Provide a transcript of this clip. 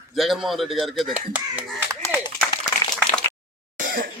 జగన్మోహన్ రెడ్డి గారికే దక్కింది.